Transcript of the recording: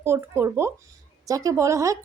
Coat করব, যাকে বলা হয়।